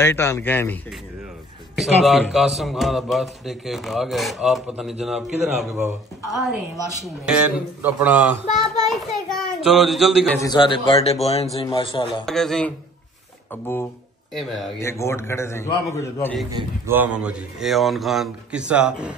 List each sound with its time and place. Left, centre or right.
0.0 s a man's voice: centre
1.8 s a man's voice: centre
7.2 s a man's voice: centre
10.4 s a man's voice: centre
12.3 s a man's voice: centre
16.5 s a man's voice: centre